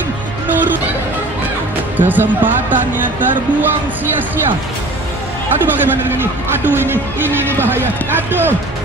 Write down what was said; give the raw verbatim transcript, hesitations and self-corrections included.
Nurul. Kesempatannya terbuang sia-sia. Aduh, bagaimana dengan ini? Aduh, ini, ini, ini bahaya. Aduh.